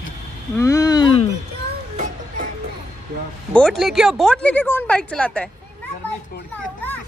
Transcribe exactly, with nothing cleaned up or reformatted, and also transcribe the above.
हम्म boat लेके आओ, boat लेके कौन बाइक चलाता है? गर्मी थोड़ी।